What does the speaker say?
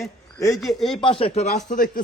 এই যে এই পাশে একটা রাস্তা দেখতে।